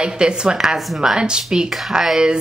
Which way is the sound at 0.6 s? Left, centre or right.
Centre.